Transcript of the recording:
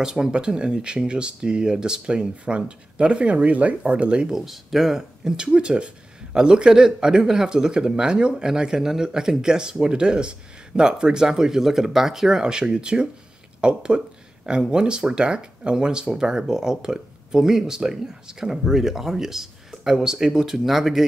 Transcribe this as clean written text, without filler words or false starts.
Press one button and it changes the display in front. The other thing I really like are the labels. They're intuitive. I look at it, I don't even have to look at the manual, and I can guess what it is. Now, for example, if you look at the back here, I'll show you two. Output, and one is for DAC and one is for variable output. For me, it was like, yeah, it's kind of really obvious. I was able to navigate.